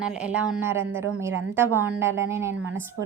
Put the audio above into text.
ఎలా ఉన్నారు అందరూ? మీరంతా బాగుండాలని నేను మనస్ఫూర్తి.